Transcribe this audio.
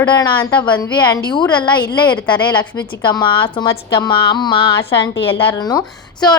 ಹೊರಡೋಣ ಅಂತ ಬಂದ್ವಿ. ಆ್ಯಂಡ್ ಇವರೆಲ್ಲ ಇಲ್ಲೇ ಇರ್ತಾರೆ, ಲಕ್ಷ್ಮೀ ಚಿಕ್ಕಮ್ಮ, ಸುಮಾ ಚಿಕ್ಕಮ್ಮ, ಅಮ್ಮ, ಆಶಾ ಆಂಟಿ ಎಲ್ಲರೂ. ಸೊ.